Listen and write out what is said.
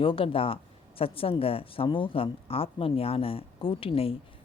Jehoaddah சத்சங்க சமூகம் ஆத்ம ஞான கூட்டினை.